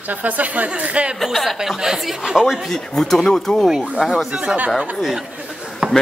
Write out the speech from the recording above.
Jean-François fait un très beau sapin de Noël. Ah oui, puis vous tournez autour. Ah ouais, c'est ça, ben oui.